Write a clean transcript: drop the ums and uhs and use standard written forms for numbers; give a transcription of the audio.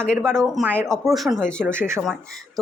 আগেরবারও মায়ের অপারেশন হয়েছিল সে সময়। তো।